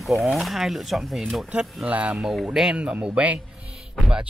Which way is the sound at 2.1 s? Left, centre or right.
Centre.